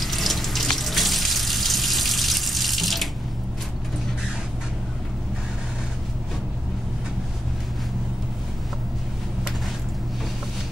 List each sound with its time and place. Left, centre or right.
0.0 s water tap: centre